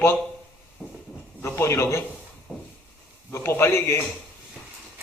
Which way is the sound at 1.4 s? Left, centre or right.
Left.